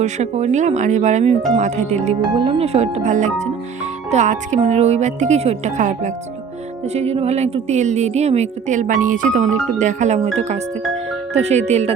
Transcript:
পরিষ্কার করে নিলাম। আর এবার আমি একটু মাথায় তেল দিব। বললাম না শরীরটা ভালো লাগছে না, তো আজকে মানে রবিবার থেকেই শরীরটা খারাপ লাগছিলো, তো সেই জন্য ভাবলাম একটু তেল দিয়ে নিই। আমি একটু তেল বানিয়েছি, তোমাদের একটু দেখালাম হয়তো কাছ থেকে। তো সেই তেলটা।